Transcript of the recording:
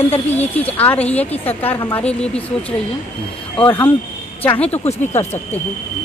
अंदर भी ये चीज़ आ रही है कि सरकार हमारे लिए भी सोच रही है और हम चाहें तो कुछ भी कर सकते हैं।